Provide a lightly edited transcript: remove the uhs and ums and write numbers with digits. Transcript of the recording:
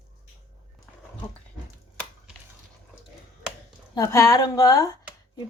Okay, பாருங்க.